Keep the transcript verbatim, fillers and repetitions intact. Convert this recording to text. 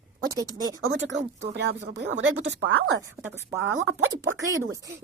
Очки, які в неї обличчя круто прям зробила, воно як будто спало, отак спало, а потім прокинулось.